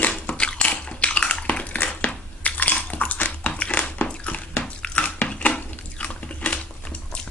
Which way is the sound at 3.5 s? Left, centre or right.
Left.